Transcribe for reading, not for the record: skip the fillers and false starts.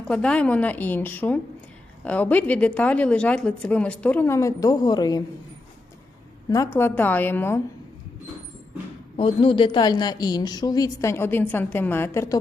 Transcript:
Накладаємо на іншу. Обидві деталі лежать лицевими сторонами догори. Накладаємо одну деталь на іншу, відстань 1 см.